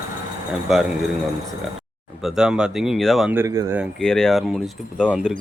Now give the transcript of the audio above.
பாருங்கள், இருங்க ஒரு நிமிஷம் காட்டுறேன். இப்போ தான் பார்த்தீங்க, இங்கே தான் வந்திருக்குது. கீரை வியாபாரம் முடிச்சுட்டு இப்போ தான் வந்திருக்கு.